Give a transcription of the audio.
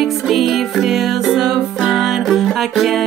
Makes me feel so fine. I can't.